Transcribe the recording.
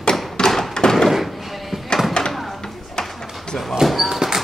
Is that locked?